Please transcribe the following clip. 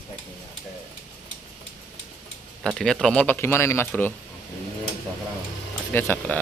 Tadinya tromol apa gimana ini Mas Bro? Aslinya sakral. Aslinya sakral.